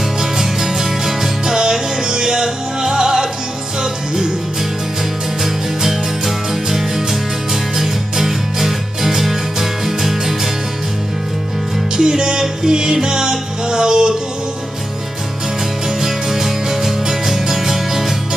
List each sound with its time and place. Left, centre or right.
0.2 s music: centre
1.5 s music: right
5.4 s music: centre
12.0 s music: right
16.0 s music: centre